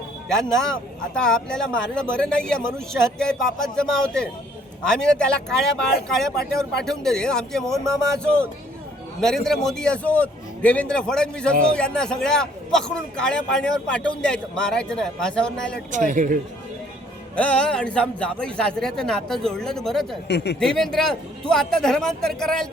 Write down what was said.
त्यांना आता आपल्याला मारणं बरं नाहीये. मनुष्य हत्या हे पापात जमा होते. आम्ही ना त्याला काळ्या पाट्यावर पाठवून देते. आमचे मोहन मामा असोत, नरेंद्र मोदी असोत, देवेंद्र फडणवीस असो, यांना सगळ्या पकडून काळ्या पाण्यावर पाठवून द्यायचं. मारायचं नाही, फासावर नाही लटकवायचं. आणि जावई सासऱ्याचं नातं जोडलं तर बरंच आहे. देवेंद्र, तू आता धर्मांतर करायला.